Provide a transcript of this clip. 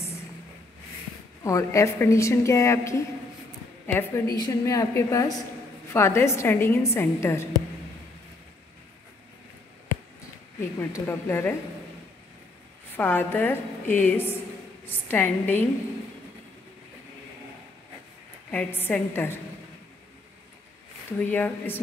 और F condition क्या है आपकी? एफ कंडीशन में आपके पास father standing in centre, एक मिनट थोड़ा ब्लर है, father is standing at centre. तो भैया इसमें।